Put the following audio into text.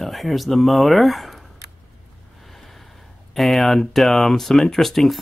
Now here's the motor. And some interesting